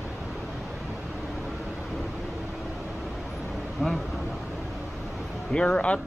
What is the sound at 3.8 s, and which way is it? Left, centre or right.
Vehicle, centre.